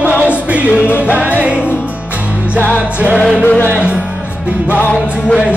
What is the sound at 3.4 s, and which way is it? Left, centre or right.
Music, left.